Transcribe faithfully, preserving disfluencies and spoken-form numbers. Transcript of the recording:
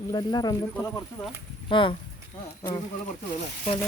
ഇവിടെ എല്ലാം റംബൂട്ടാൻ. ആ. കൊല പറിച്ചതല്ലേ? കൊല.